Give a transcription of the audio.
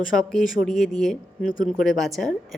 সবকেই সরিয়ে দিয়ে নতুন করে বাঁচার।